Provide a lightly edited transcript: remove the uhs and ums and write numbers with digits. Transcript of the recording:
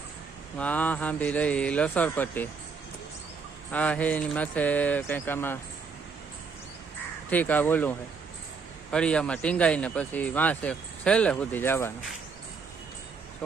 આ હાંભી રહી લસરપટ્ટી. આ હે એની માથે કંઈક આમાં ઠીક આ બોલું હે, ફળિયામાં ટીંગાઈને પછી વાંસ એક છેલ્લે સુધી જવાનું.